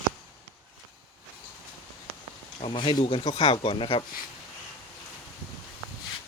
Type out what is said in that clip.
เอามาให้ดูกันคร่าวๆก่อนนะครับ